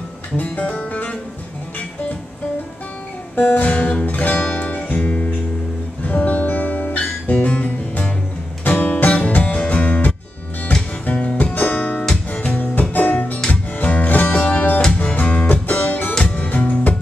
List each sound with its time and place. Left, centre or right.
0.4 s music: left
3.3 s music: left
4.5 s music: left
6.4 s guitar: left
8.6 s music: left
11.5 s guitar: left
12.7 s music: left